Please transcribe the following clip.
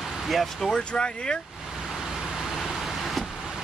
You have storage right here.